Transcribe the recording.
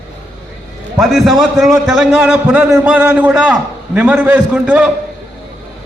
10 సంవత్సరంలో తెలంగాణ పునర్నిర్మాణాన్ని కూడా నెమరు వేసుకుంటూ.